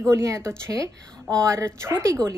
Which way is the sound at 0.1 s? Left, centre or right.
Right.